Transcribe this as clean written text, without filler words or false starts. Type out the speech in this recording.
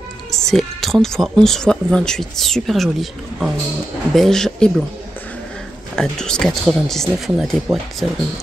C'est 30 x 11 x 28. Super joli. En beige et blanc. À 12,99 €, on a des boîtes.